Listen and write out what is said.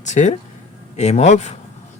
হচ্ছে M of.